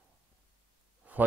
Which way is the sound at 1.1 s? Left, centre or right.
Right.